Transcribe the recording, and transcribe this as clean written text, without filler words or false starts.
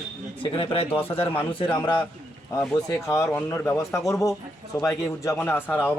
সেখানে প্রায় 10,000 মানুষের আমরা বসে খাওয়ার অন্নর ব্যবস্থা করব। সবাইকে উদযাপনে আসার আহ্বান।